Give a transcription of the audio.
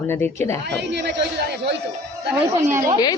আপনাদেরকে দেখাবো। এই।